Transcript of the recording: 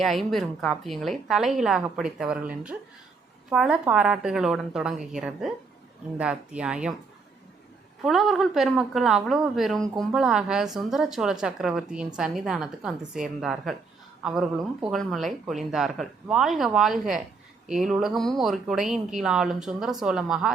ஐம்பெரும் காப்பியங்களை தலைகீழாக படித்தவர்கள் என்று பல பாராட்டுகளுடன் தொடங்குகிறது இந்த அத்தியாயம். புலவர்கள் பெருமக்கள் அவ்வளவு பெரும் கும்பலாக சுந்தர சோழ சக்கரவர்த்தியின் சன்னிதானத்துக்கு வந்து சேர்ந்தார்கள். அவர்களும் புகழ்மலை பொழிந்தார்கள். வாழ்க வாழ்க, ஏழுலகமும் ஒரு குடையின் கீழ் ஆளும் சுந்தர சோழ மகா